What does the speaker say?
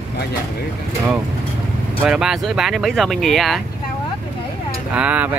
3 giờ rưỡi. Ồ. Vậy là 3:30 bán đến mấy giờ mình nghỉ ạ? À? Vậy.